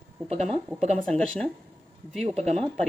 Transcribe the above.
ఉపగమ, ఉపగమ సంఘర్షణ, ద్వి ఉపగమ.